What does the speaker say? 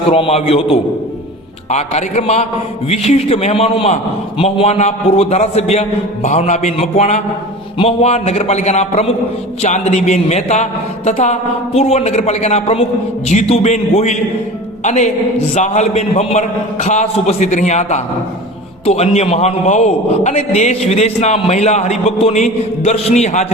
કરવામાં આવ્યો હતો. આ કાર્યક્રમમાં વિશિષ્ટ મહેમાનોમાં મહુવાના પૂર્વ ધારાસભ્ય ભાવનાબેન મકવાણા, મહુવા નગરપાલિકાના પ્રમુખ ચાંદનીબેન મહેતા તથા પૂર્વ નગરપાલિકાના પ્રમુખ જીતુબેન ગોહિલ અને ઝાહલબેન ભમ્મર ખાસ ઉપસ્થિત રહ્યા હતા. તો અન્ય મહાનુભાવો અને દેશ વિદેશના મહિલા હરિભક્તોની દર્શનીય હાજરી.